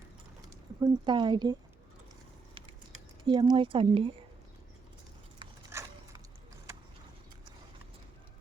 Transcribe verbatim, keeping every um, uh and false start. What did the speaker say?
เพิ่งตายดิ เลี้ยงไว้ก่อนดิ